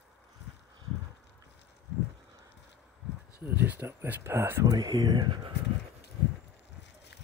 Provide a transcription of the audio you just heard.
So just up this pathway here.